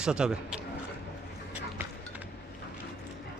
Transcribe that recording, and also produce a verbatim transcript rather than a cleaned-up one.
Tabii.